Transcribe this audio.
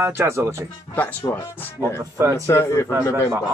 Jazzology. That's right. Yeah. On the 30th of November.